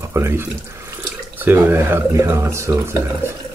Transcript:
Operation to have my heart sorted out.